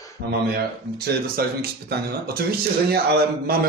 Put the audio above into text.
No mamy, czy dostaliśmy jakieś pytanie? Oczywiście, że nie, ale mamy.